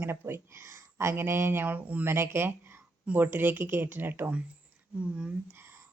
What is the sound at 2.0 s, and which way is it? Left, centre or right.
Speech, right.